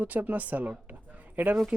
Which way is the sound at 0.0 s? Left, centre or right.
Right.